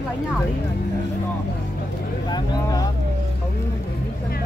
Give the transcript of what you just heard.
Lấy nhỏ đi.